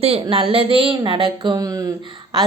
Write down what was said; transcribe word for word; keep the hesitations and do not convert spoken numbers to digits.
நல்லதே நடக்கும்.